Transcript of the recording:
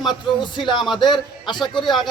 মাত্র উসিলা আমাদের। আশা করি।